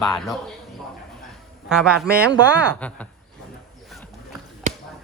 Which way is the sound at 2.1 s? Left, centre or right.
Right.